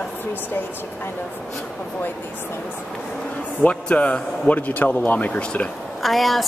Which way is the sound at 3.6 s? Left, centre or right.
Centre.